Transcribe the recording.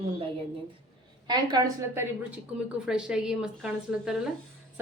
ಮುಂದಾಗ್ಯದ ನಿಂದು. ಹೆಂಗೆ ಕಾಣಿಸ್ಲತ್ತಾರ ಇಬ್ರು? ಚಿಕ್ಕು ಮಿಕ್ಕು ಫ್ರೆಶ್ ಆಗಿ ಮಸ್ತ್ ಕಾಣಿಸ್ಲತ್ತಾರಲ್ಲ.